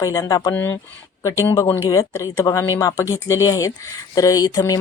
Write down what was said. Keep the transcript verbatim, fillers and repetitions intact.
पहिल्यांदा आपण कटिंग बघून घेऊयात. तर इथं बघा, मी मापं घेतलेली आहेत. तर इथं मी.